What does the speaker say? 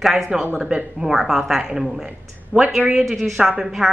Guys know a little bit more about that in a moment. What area did you shop in Paris?